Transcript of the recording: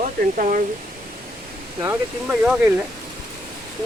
ಎಂತ ಮಾಡುದು, ನಮಗೆ ತುಂಬ ಯೋಗ ಇಲ್ಲ.